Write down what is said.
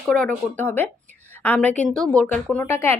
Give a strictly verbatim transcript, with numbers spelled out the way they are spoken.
করে অর্ডার করতে হবে। আমরা কিন্তু বোরকার কোনো টাকা।